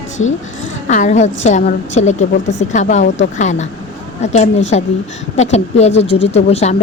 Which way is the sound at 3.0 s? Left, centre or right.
Left.